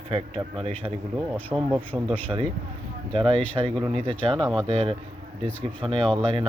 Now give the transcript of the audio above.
Perfect আপনার এই শাড়িগুলো অসম্ভব সুন্দর শাড়ি। যারা এই শাড়িগুলো নিতে চান আমাদের ডিসক্রিপশনে অনলাইনে।